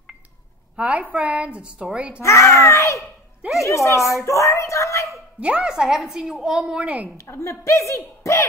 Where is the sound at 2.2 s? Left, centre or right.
Left.